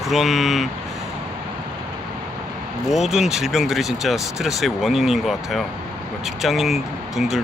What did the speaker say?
그런 모든 질병들이 진짜 스트레스의 원인인 것 같아요. 뭐 직장인 분들.